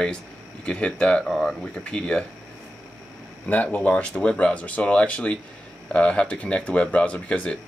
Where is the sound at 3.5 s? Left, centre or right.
Left.